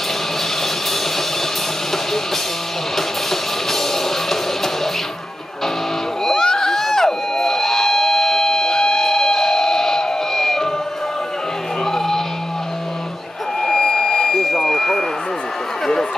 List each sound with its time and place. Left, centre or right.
3.0 s music: centre
6.2 s music: centre
11.8 s music: centre
13.6 s a sound: centre